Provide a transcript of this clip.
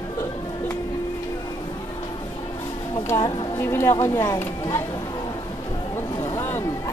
Bibili ako niyan. Huwag ma'am.